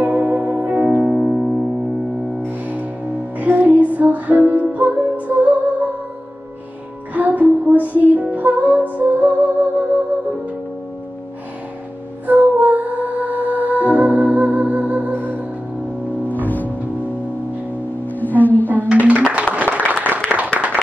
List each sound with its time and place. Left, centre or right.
0.0 s music: right
0.8 s music: right
2.4 s music: right
7.2 s music: right
12.3 s music: right
16.3 s music: left
18.0 s music: left
18.9 s a sound: right
19.5 s applause: right
20.5 s a sound: right